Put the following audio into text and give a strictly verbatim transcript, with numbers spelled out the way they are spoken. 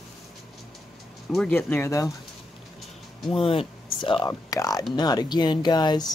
We're getting there, though. One. Oh, God, not again, guys.